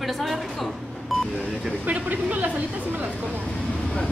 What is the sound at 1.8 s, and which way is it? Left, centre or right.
Speech, right.